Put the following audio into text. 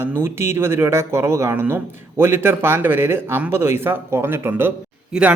120 രൂപയുടെ കുറവ് കാണുന്നു. 1 ലിറ്റർ പാലിന്റെ വിലയിൽ 50 പൈസ കുറഞ്ഞിട്ടുണ്ട്. ഇതാണ്.